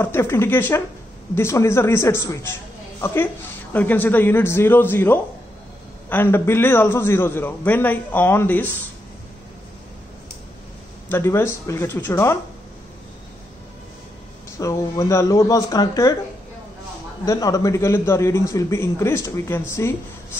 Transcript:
Theft indication. This one is the reset switch. Okay, now you can see the unit 00 and the bill is also 00. When I on this, the device will get switched on. So when the load was connected, then automatically the readings will be increased. We can see.